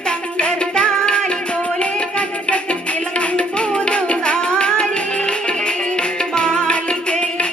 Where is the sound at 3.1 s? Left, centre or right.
Left.